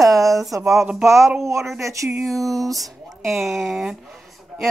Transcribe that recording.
Because of all the bottled water that you use, and